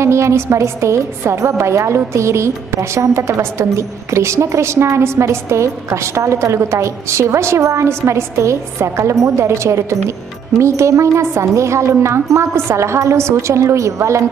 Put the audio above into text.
అని స్మరిస్తే సర్వ భయాలు తీరి ప్రశాంతత వస్తుంది. కృష్ణ కృష్ణ అని స్మరిస్తే కష్టాలు తొలగుతాయి. శివ శివ అని స్మరిస్తే సకలము దరిచేరుతుంది. మీకేమైనా సందేహాలున్నా మాకు సలహాలు సూచనలు ఇవ్వాలనుకుంటే.